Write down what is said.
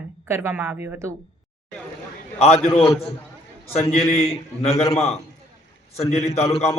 કરવામાં આવ્યું હતું. આજ રોજ સંજેલી નગરમાં, સંજેલી તાલુકામાં.